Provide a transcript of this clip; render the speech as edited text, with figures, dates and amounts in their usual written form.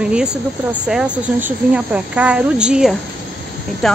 No início do processo, a gente vinha para cá, era o dia. Então,